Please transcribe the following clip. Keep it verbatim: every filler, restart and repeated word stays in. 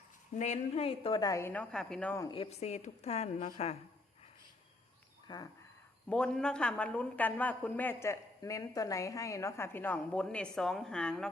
เน้นให้ตัวใดเนาะค่ะ พี่น้อง FC ทุกท่านเนาะค่ะ ค่ะ บนเนาะค่ะมาลุ้นกันว่าคุณแม่จะเน้นตัวไหนให้เนาะค่ะ พี่น้องบนนี่สองหางเนาะ